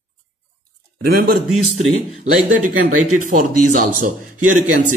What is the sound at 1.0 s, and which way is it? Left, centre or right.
A man's voice, right.